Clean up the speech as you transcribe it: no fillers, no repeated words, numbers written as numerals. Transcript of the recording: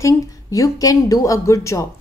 Think you can do a good job.